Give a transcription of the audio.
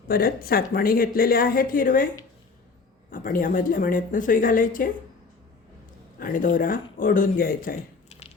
परत 7 मणी घेतलेले आहेत हिरवे. आपण यामधल्या मण्यातनं सुई घालायची आणि दोरा ओढून घ्यायचा आहे.